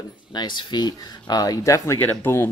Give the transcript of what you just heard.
Nice feet. You definitely get a boom.